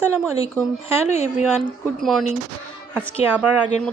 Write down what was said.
আসসালামু আলাইকুম, hello everyone, good morning. আজকে আবার আগের মতো।